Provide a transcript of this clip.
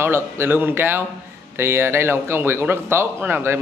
Nỗ lực thì lương mình cao. Thì đây là một công việc cũng rất tốt, nó nằm tại.